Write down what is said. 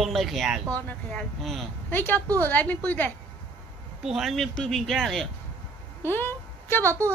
ងនៅក្រៅ ពងនៅក្រៅហើយចុះពស់អីមានពឹសដែរ? ពស់អញមានពឹសពីកានេះ។ ចុះបើពស់